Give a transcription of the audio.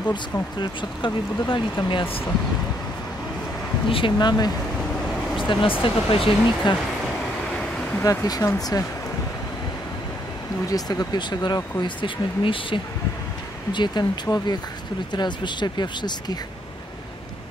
Luksemburską, którzy przodkowie budowali to miasto. Dzisiaj mamy 14 października 2021 roku. Jesteśmy w mieście, gdzie ten człowiek, który teraz wyszczepia wszystkich,